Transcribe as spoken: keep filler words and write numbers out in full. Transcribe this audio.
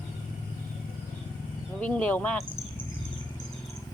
วิ่งเร็วมาก